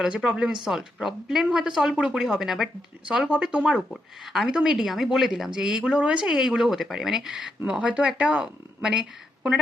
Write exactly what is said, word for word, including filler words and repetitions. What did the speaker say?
যে problem is solve. Problem হয়তো solve পুরোপুরি হবে না, বাট সলভ হবে তোমার উপর। আমি তো মিডিয়া, আমি বলে দিলাম যে এইগুলো রয়েছে, এইগুলো হতে পারে। মানে হয়তো একটা মানে কোনো একটা।